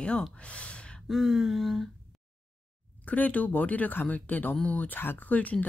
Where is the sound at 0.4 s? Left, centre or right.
Left.